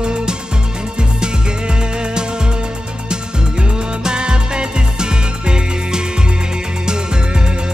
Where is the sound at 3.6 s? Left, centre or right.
Right.